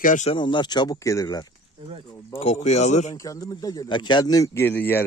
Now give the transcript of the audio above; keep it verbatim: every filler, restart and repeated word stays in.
Kersen onlar çabuk gelirler. Evet. Kokuyu alır. Ben kendim de gelirim. Ha, kendi gelir yer.